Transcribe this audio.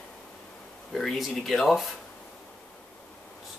Very easy to get off.